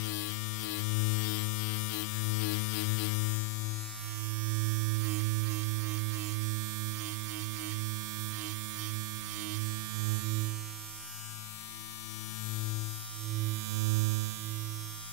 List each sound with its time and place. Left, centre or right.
0.0 s music: left
4.5 s music: right
10.0 s mains hum: right
13.7 s hum: right